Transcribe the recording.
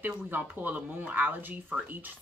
We're gonna pull a Moonology for each